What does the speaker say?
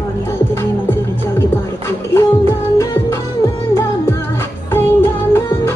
그때니만 그림 저기 버려둘게. You na na na na na na. Say na na.